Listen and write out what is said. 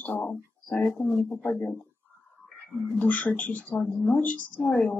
Что за это мне попадет. В душе чувство одиночества и.